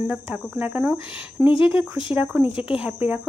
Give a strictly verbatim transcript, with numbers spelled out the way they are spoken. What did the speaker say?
থাকুক না কেন, নিজেকে খুশি রাখো, নিজেকে হ্যাপি রাখো।